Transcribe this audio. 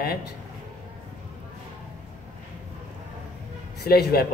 Slash weapon.